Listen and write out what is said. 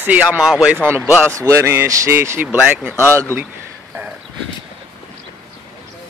See, I'm always on the bus with her and shit. She black and ugly.